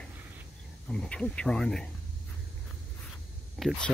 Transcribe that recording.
I'm trying to get